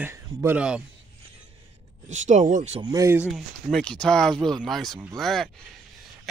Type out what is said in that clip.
But this stuff works amazing. Make your tires really nice and black.